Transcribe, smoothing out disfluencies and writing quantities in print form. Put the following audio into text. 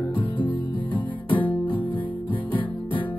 (no speech)